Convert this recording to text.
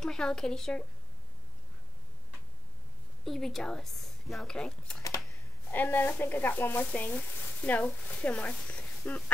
My Hello Kitty shirt. You'd be jealous. No, I'm kidding. And then I think I got one more thing. No, two more.